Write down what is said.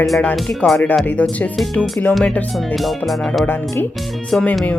వెళ్ళడానికి కారిడార్. ఇది వచ్చేసి 2 కిలోమీటర్స్ ఉంది లోపల నడవడానికి. సో మేము